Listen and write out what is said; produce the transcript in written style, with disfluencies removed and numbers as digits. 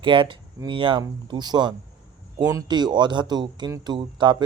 Cadmium দূষণ। কোনটি অধাতু কিন্তু তাপে?